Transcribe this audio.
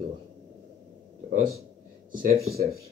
درست؟ 0 0.